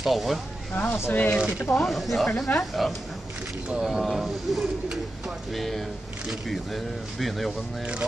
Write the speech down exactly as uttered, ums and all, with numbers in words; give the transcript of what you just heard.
Alvor. Ja, altså vi sitter på. Vi følger med. Ja. Så vi, vi begynner, begynner jobben i dag.